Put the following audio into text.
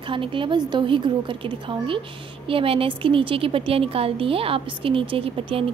दिखाने के लिए बस दो ही ग्रो करके दिखाऊंगी। ये मैंने इसके नीचे की पत्तियां निकाल दी हैं, आप इसके नीचे की पत्तियां।